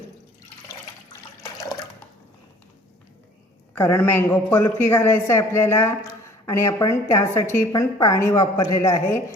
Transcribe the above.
कारण मँगो पल्पही घालायचं आहे आपल्याला आणि आपण त्यासाठी पण पाणी वापरलेलं आहे.